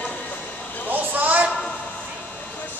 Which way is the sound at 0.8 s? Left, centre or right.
Right.